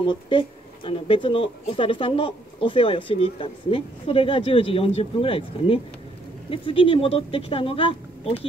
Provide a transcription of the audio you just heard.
思って、別のお猿さんのお世話をしに行ったんですね。それが10時40分ぐらいですかね。で、次に戻ってきたのがお昼。